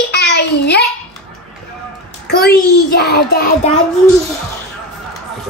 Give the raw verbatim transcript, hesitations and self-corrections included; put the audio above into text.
あいえ。こいだだだ。